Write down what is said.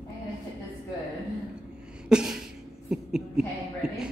I'm gonna hit this good. Okay, ready?